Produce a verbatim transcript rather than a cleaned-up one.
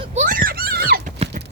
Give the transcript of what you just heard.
뭐야?